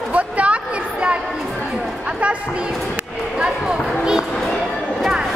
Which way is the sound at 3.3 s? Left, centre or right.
Centre.